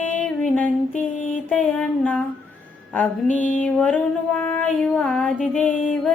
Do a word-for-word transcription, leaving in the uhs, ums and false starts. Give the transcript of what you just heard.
विनंती तयांना. अग्नी वरुण वायू आदिदेव.